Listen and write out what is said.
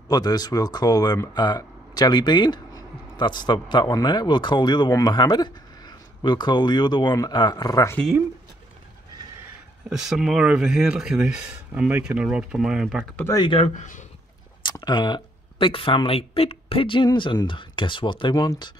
Others, we'll call them Jellybean. That's that one there. We'll call the other one Muhammad. We'll call the other one Rahim. There's some more over here. Look at this. I'm making a rod for my own back. But there you go. Big family, big pigeons, and guess what they want?